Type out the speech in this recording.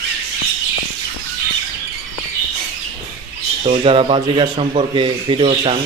তো যারা বাজিগার সম্পর্কে ভিডিও চান।